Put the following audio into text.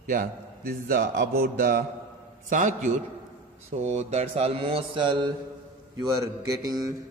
Yeah, this is about the circuit. So that's almost all you are getting.